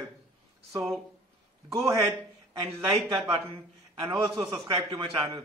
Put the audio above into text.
So go ahead and like that button and also subscribe to my channel.